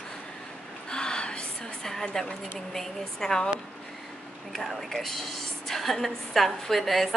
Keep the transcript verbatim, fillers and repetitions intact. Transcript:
Oh, I'm so sad that we're leaving Vegas now. We got like a ton of stuff with us.